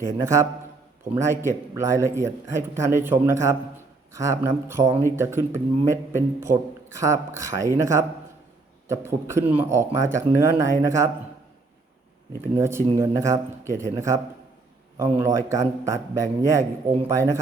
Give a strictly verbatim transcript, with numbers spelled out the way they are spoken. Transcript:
เห็นนะครับ ผมไล่เก็บรายละเอียดให้ทุกท่านได้ชมนะครับคราบน้ำทองนี่จะขึ้นเป็นเม็ดเป็นผดคราบไขนะครับ จะผุดขึ้นมาออกมาจากเนื้อในนะครับ นี่เป็นเนื้อชินเงินนะครับ เกตเห็นนะครับ ร่องรอยการตัดแบ่งแยกอีกองค์ไปนะครับ